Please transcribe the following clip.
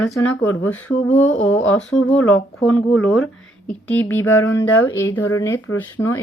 আলোচনা করব শুভ ও অশুভ লক্ষণগুলোর একটি বিবরণ দাও, এই ধরনের প্রশ্ন।